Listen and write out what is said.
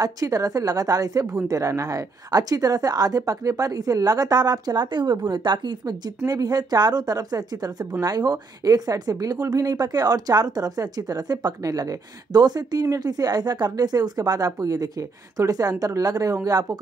अच्छी तरह से लगातार इसे भूनते रहना है। अच्छी तरह से आधे पकने पर इसे लगातार आप चलाते हुए भूनें ताकि इसमें जितने भी है चारों तरफ से अच्छी तरह से भुनाई हो, एक साइड से बिल्कुल भी नहीं पके और चारों तरफ से अच्छी तरह से पकने लगे। 2 से 3 मिनट इसे ऐसा करने से उसके बाद आपको ये देखिए थोड़े से अंतर लग रहे होंगे आपको।